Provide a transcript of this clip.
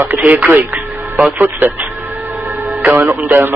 I could hear creaks, like footsteps, going up and down.